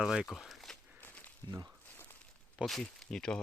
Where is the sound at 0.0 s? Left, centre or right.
Centre.